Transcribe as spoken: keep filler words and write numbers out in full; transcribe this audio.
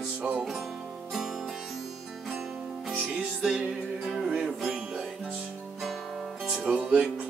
Hall. She's there every night till they.